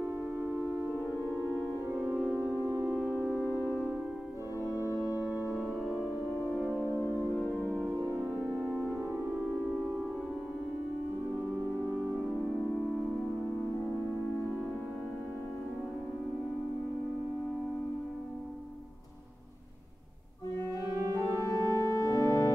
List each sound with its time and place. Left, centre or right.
2.6 s music: right
3.3 s music: left
5.2 s music: right
6.7 s music: left
7.6 s music: right
20.8 s music: right
21.2 s organ: left